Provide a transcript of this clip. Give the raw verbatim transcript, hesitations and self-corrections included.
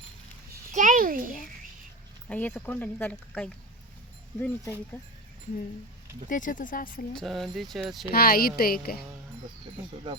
याचं कोंड निघालं का काय दोन्हीचा बी का? त्याच्यातच असेल ना. चांदीच्या. हा, इथं एक आहे. बसते बसते.